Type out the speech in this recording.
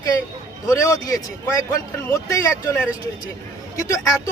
ধরেও দিয়েছে, কয়েক ঘন্টার মধ্যেই একজন অ্যারেস্ট হয়েছে। কিন্তু এত